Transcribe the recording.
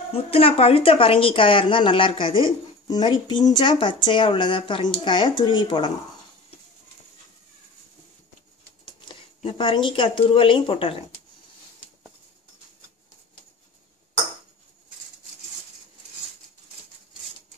முத்துனா பழுத்த பரங்கிக்காயாக இருந்தால் நல்லா இருக்காது. இந்த மாதிரி பிஞ்சாக பச்சையாக உள்ளதாக பரங்கிக்காயாக துருவி போடணும். இந்த பரங்கிக்காய் துருவலையும் போட்டுடுறேன்.